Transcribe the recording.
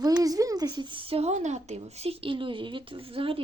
Ви звільнитесь від всього негативу, всіх ілюзій, від взагалі.